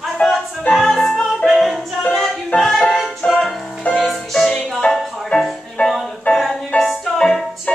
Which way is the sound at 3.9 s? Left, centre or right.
Centre.